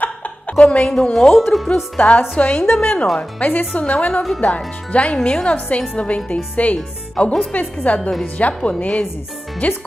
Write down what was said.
Comendo um outro crustáceo ainda menor. Mas isso não é novidade. Já em 1996, alguns pesquisadores japoneses